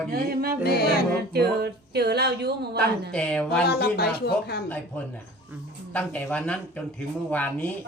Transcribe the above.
เห็นไหมเมื่อวานน่ะเจอเล่ายุเมื่อวานนะ ตั้งแต่วันที่มาพบไอ้พลน่ะ ตั้งแต่วันนั้นจนถึงเมื่อวานนี้